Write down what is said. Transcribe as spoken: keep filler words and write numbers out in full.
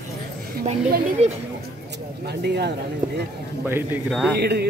బండి బండి కాదు రా, బయటికి రా.